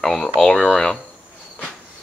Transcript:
On all the way around.